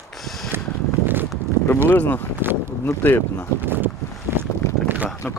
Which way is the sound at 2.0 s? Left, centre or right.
Left.